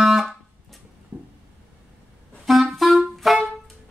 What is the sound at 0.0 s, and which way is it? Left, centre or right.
Music, centre.